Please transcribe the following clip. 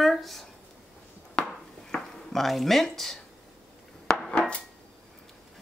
My mint.